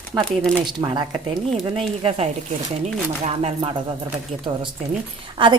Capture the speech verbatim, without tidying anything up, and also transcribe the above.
ಮತ್ತು ಇದನ್ನು ಇಷ್ಟು ಮಾಡಾಕತ್ತೇನಿ. ಇದನ್ನು ಈಗ ಸೈಡಕ್ಕೆ ಇಡ್ತೇನೆ. ನಿಮಗೆ ಆಮೇಲೆ ಮಾಡೋದು ಅದ್ರ ಬಗ್ಗೆ ತೋರಿಸ್ತೇನೆ. ಅದಕ್ಕೆ.